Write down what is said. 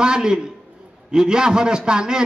Πάλι οι διάφορες κανέλες.